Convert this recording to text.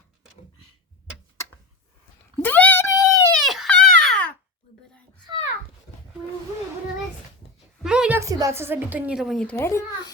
Двері! Ха! Вибираємо. Ми вибрались. Ну, як завжди, це забетоніровані двері.